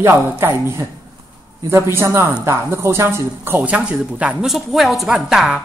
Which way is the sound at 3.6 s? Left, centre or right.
Centre.